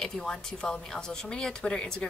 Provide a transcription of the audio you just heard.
If you want to follow me on social media, Twitter, Instagram,